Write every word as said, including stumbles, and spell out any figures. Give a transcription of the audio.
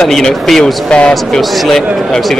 You know, it feels fast, it feels slick. Obviously.